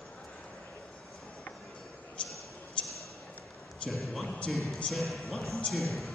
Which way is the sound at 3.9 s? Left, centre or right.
Centre.